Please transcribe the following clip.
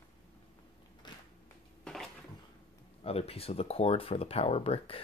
Other piece of the cord for the power brick.